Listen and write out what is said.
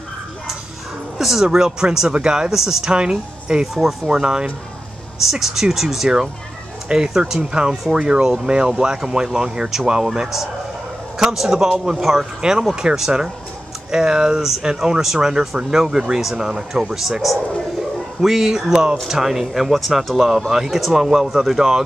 This is a real prince of a guy. This is Tiny, a 449-6220, a 13-pound, 4-year-old male black and white long-haired Chihuahua mix. Comes to the Baldwin Park Animal Care Center as an owner surrender for no good reason on October 6th. We love Tiny, and what's not to love? He gets along well with other dogs.